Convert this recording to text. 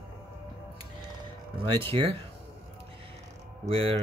Right here, where